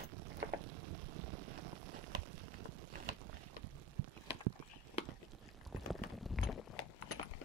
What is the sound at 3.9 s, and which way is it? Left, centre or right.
Clip-clop, right.